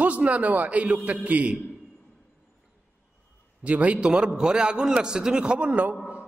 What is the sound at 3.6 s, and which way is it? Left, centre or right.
A man's voice, right.